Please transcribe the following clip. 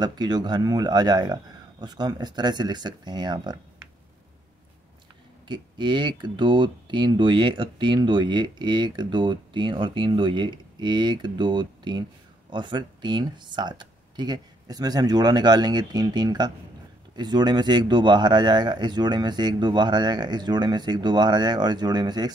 कि जो घनमूल आ जाएगा उसको हम इस तरह से लिख सकते हैं यहाँ पर कि 1 2 3 2 ये और 3 2 ये, 1 2 3 और 3 2 ये, 1 2 3 और फिर 3 7। ठीक है, इसमें से हम जोड़ा निकाल लेंगे 3 3 का, तो इस जोड़े में से 1 2 बाहर आ जाएगा, इस जोड़े में से 1 2 बाहर आ जाएगा, इस जोड़े में से 1 2 बाहर आ जाएगा और इस जोड़े में से 1।